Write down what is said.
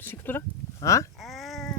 शिकतो ना. हा.